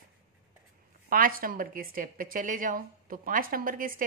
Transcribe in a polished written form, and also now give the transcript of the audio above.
5 number के step पे चले जाऊं तो 5 नंबर के स्टेप।